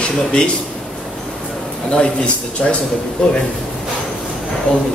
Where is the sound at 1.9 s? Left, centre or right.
Left.